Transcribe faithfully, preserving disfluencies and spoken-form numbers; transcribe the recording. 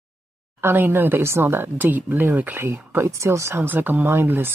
And I know that it's not that deep lyrically, but it still sounds like a mindless